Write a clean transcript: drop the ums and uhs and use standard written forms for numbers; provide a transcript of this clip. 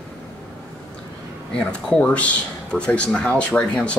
And of course, if we're facing the house, right-hand side.